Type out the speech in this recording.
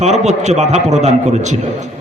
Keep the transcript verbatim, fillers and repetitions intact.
সর্বোচ্চ বাধা প্রদান করেছিল।